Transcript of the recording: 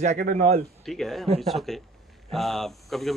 Jacket and all. ठीक है, it's okay. कभी कभी।